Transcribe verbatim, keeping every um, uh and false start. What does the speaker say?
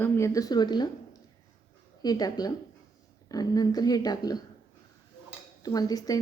मी आता सुरुवातीला हे टाकलं आणि नंतर हे टाकलं, तुम्हाला दिसतंय.